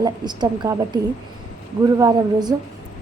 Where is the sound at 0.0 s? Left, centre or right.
Centre.